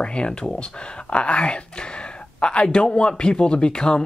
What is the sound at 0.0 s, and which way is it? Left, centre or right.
Speech, left.